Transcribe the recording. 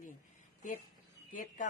นี่ 7 7 9